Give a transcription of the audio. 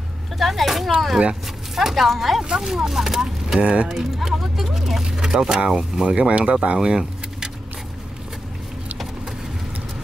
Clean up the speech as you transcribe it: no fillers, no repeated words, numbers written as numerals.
Cái táo này mới ngon à. Táo tròn ấy không có ngon bằng đâu. Nó không có cứng vậy. Táo tàu, mời các bạn ăn táo tàu nha.